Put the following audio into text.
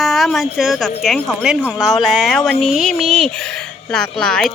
มาเจอกับแก๊งของเล่นของเราแล้ว วันนี้มี หลากหลาย